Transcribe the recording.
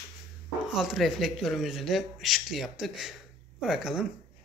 Alt reflektörümüzü de ışıklı yaptık. Bırakalım.